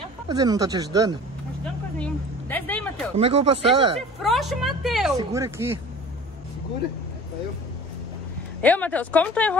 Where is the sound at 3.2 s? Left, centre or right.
Centre.